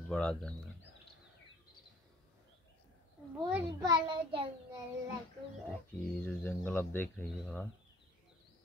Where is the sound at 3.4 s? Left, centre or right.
Centre.